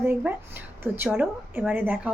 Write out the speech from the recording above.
দেখবে। তো চলো এবারে দেখা।